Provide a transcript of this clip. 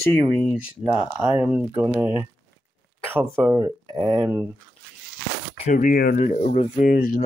Series that I am gonna cover career reviews.